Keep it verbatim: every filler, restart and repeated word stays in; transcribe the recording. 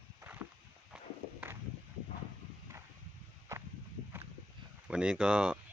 วันนี้ก็